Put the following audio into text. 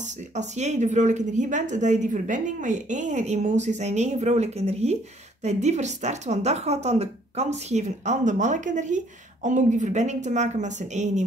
Als jij de vrouwelijke energie bent, dat je die verbinding met je eigen emoties en je eigen vrouwelijke energie, dat je die versterkt, want dat gaat dan de kans geven aan de mannelijke energie om ook die verbinding te maken met zijn eigen.